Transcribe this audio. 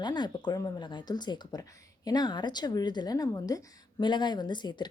நான் இப்போ குழம்பு மிளகாய் தூள் சேர்க்க போகிறேன். ஏன்னா அரைச்ச விழுதில் நம்ம வந்து மிளகாய் வந்து சேர்த்துருக்கோம்.